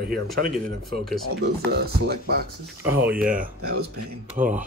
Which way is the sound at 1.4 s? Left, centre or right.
Right.